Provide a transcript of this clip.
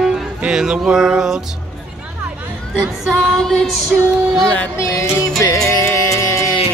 In the world. That's all that you let me be.